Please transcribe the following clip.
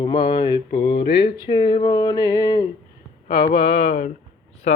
তোমায় পড়েছে মনে আবার।